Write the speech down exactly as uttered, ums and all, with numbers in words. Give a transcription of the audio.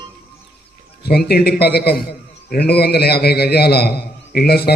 సొంతింటి పథకం రెండు వందల యాభై గజాల ఇళ్ల.